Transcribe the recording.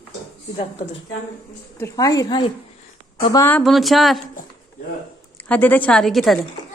Bir dakika dur. Dur, hayır hayır. Baba bunu çağır. Hadi dede çağırıyor, git hadi.